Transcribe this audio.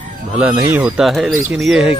भला नहीं होता है, लेकिन ये है।